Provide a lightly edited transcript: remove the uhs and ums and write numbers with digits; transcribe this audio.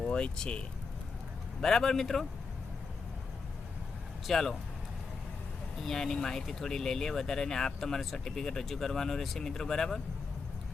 હોય છે, બરાબર મિત્રો? ચાલો, અહીંયા એની માહિતી થોડી લઈ લઈએ વધારે. આપ તમારું સર્ટિફિકેટ રજૂ કરવાનું રહેશે મિત્રો, બરાબર?